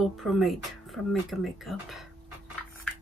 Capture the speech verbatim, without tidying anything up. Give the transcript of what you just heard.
Pomade from Makeup Makeup.